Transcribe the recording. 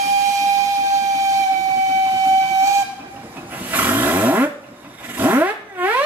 (no speech)